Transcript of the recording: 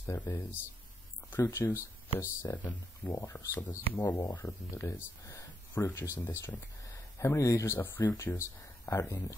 There is fruit juice, there's 7 water. So there's more water than there is fruit juice in this drink. How many litres of fruit juice are in